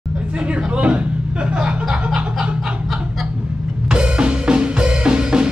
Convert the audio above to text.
It's in your blood.